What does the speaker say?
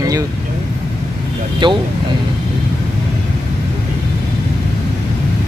Như chú.